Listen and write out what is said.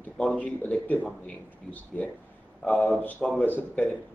Technology elective हमने introduce किया है, जिसको हम वैसे तो।